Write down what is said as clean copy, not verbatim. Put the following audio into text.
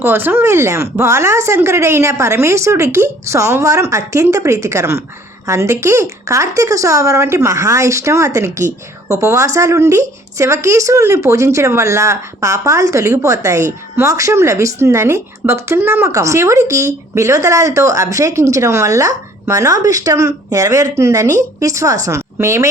కోసం వెళ్ళాం. బాలాశంకరుడైన పరమేశ్వరుడికి సోమవారం అత్యంత ప్రీతికరం. అందుకే కార్తీక సోమవారం అంటే మహా ఇష్టం అతనికి. ఉపవాసాలుండి శివకేశవుల్ని పూజించడం వల్ల పాపాలు తొలగిపోతాయి, మోక్షం లభిస్తుందని భక్తుల నమ్మకం. శివుడికి బిల్వదళాలతో అభిషేకించడం వల్ల మనోభిష్టం నెరవేరుతుందని విశ్వాసం. మేమే.